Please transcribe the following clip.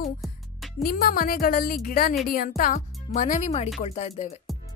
ನಿಮ್ಮ ಮನೆಗಳಲ್ಲಿ ಗಿಡ ನೆಡಿ ಅಂತ ಮನವಿ ಮಾಡಿಕೊಳ್ತಾ ಇದ್ದೇವೆ.